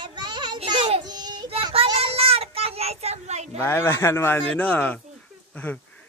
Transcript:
देखो ना लड़का जैसा। बाय बाय हनुमान जी ना।